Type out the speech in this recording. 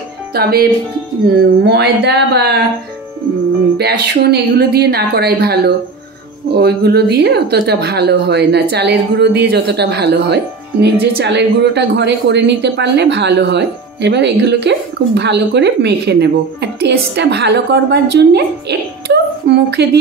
তবে ময়দা বা বেসন এগুলো দিয়ে না করাই ভালো, ওইগুলো দিয়ে অতটা ভালো হয় না, চালের গুঁড়ো দিয়ে যতটা ভালো হয়। নিজে চালের গুঁড়োটা ঘরে করে নিতে পারলে ভালো হয়। এবার এগুলোকে খুব ভালো করে মেখে নেব। আর টেস্টটা ভালো করবার জন্যে একটু মুখে দিয়ে।